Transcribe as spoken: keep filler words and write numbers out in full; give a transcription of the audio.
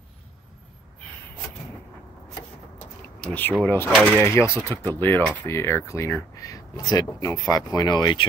I'm not sure what else. Oh yeah, he also took the lid off the air cleaner. It said, you know, five point oh H.